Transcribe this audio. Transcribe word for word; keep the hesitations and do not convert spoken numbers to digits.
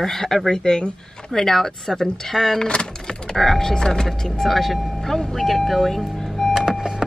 Everything. Right now it's seven ten, or actually seven fifteen, so I should probably get going.